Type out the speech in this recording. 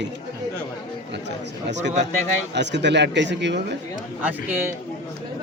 আচ্ছা আচ্ছা, আজকে দেখাই। আজকে তাহলে আটকাইছো কিভাবে? আজকে।